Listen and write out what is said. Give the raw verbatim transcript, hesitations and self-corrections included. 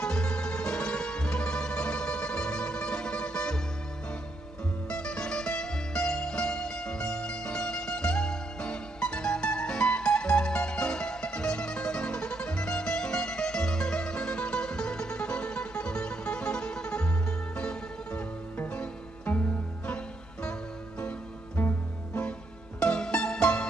(no speech)